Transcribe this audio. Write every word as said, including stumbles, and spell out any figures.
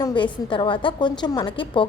వేసిన తర్వాత కొంచెం మనకి పొగ.